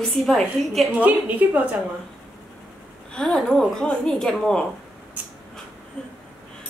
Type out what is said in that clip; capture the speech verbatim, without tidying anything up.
Juicy bite, can you get more? 你可以你可以不要这样吗？ Huh, no, call you need to get more.